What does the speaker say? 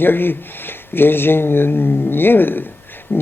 Więzień nie.